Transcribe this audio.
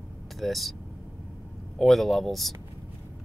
to this or the levels.